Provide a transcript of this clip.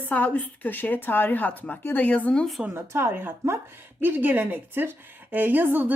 Sağ üst köşeye tarih atmak ya da yazının sonuna tarih atmak bir gelenektir. Yazıldığı